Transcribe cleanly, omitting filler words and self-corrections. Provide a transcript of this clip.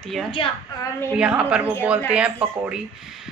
है। यहाँ पर वो बोलते हैं पकौड़ी।